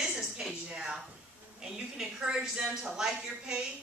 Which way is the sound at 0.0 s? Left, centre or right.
Centre.